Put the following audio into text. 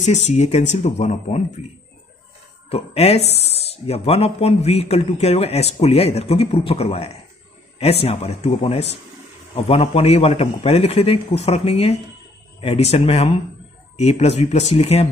से सी ए कैंसिल, तो 1 upon we. तो एस या 1 upon we equal to क्या होगा, एस को लिया इधर क्योंकि प्रूफ में करवाया है, एस यहां पर है 2 अपॉन एस, और 1 अपॉन ए वाले टर्म को पहले लिख लेते हैं, कोई फर्क नहीं है। एडिशन में हम a plus B plus C लिखे हैं।